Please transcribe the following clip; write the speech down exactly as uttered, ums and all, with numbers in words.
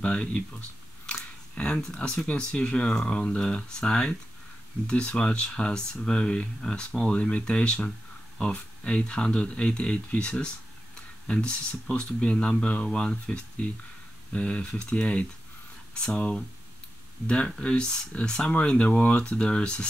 By Ipos. And as you can see here on the side, this watch has very uh, small limitation of eight hundred eighty-eight pieces, and this is supposed to be a number one fifty, uh, fifty-eight. So there is uh, somewhere in the world there is a